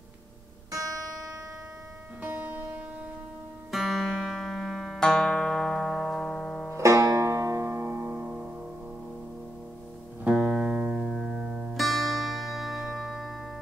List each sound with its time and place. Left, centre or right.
0.7 s music: right
2.2 s music: right
3.7 s music: centre
6.8 s banjo: right
7.2 s music: right
10.2 s music: centre
11.7 s music: centre